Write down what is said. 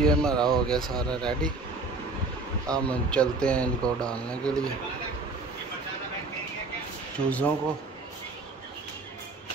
ये हमारा हो गया सारा रेडी। अब हम चलते हैं इनको डालने के लिए चूज़ों को।